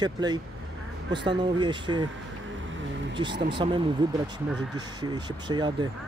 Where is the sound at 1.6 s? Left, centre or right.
Centre.